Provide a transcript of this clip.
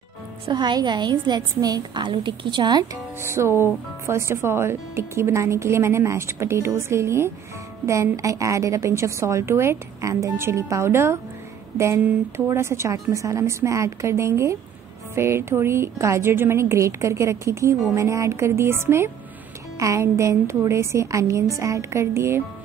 So hi guys, let's make aloo tikki chaat. So first of all, tikki बनाने के लिए मैंने mashed potatoes ले लिए। Then I added a pinch of salt to it and then chilli powder. Then थोड़ा सा चाट मसाला हम इसमें ऐड कर देंगे। फिर थोड़ी गाजर जो मैंने ग्रेट करके रखी थी वो मैंने ऐड कर दी इसमें। एंड then थोड़े से अनियंस ऐड कर दिए।